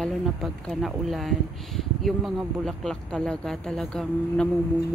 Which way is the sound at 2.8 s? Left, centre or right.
Centre.